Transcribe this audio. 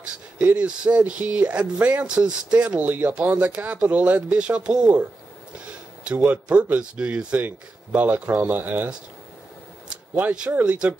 It is said he advances steadily upon the capital at Bishapur. To what purpose do you think? Balakrama asked. Why, surely to